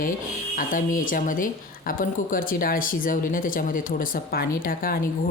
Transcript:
आता मी याच्यामध्ये आपण कुकरची डाळ शिजवली ना, त्याच्यामध्ये थोडंसं पाणी टाका आणि.